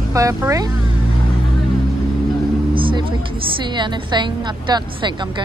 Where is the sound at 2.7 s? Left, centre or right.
Centre.